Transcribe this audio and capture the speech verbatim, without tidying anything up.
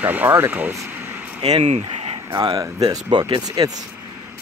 Of articles in uh, this book. It's, it's.